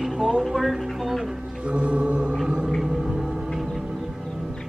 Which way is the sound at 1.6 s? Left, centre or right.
Right.